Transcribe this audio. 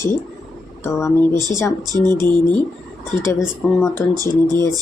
তো আমি বেশি চিনি দিইনি, 3 টেবিল স্পুন মতন চিনি দিয়েছি।